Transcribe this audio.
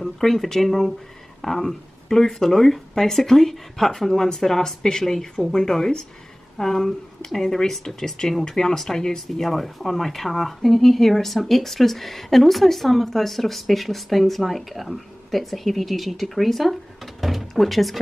Green for general, blue for the loo, basically, apart from the ones that are specially for windows. And the rest are just general. To be honest, I use the yellow on my car. And here are some extras, and also some of those sort of specialist things like that's a heavy duty degreaser, which is